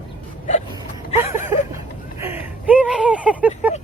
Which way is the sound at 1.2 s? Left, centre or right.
Centre.